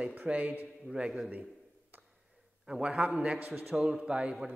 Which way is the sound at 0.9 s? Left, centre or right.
Centre.